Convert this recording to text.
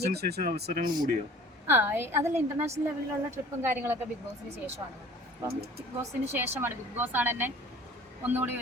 ശേഷം അവസരങ്ങൾ കൂടിയോ? അതല്ല, ഇന്റർനാഷണൽ ലെവലിലുള്ള ട്രിപ്പും കാര്യങ്ങളൊക്കെ ബിഗ് ബോസിന് ശേഷമാണ്. അപ്പം ബിഗ് ബോസിന് ശേഷമാണ്, ബിഗ് ബോസ് ആണ് എന്നെ ഒന്നുകൂടി.